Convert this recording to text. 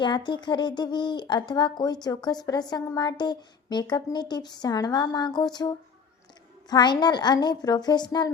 ક્યાંથી ખરીદવી અથવા કોઈ ચોક્કસ પ્રસંગ માટે મેકઅપની ટિપ્સ જાણવા માંગો છો? ફાઇનલ અને પ્રોફેશનલ.